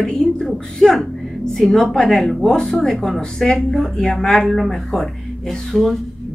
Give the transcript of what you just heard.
Instrucción, sino para el gozo de conocerlo y amarlo mejor. Es un